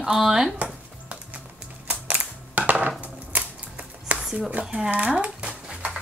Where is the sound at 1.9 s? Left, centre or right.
Right.